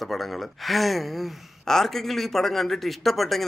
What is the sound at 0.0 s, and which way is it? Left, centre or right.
Speech, centre.